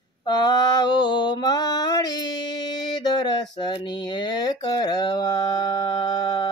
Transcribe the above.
આવો માળી દર્શનીય કરવા.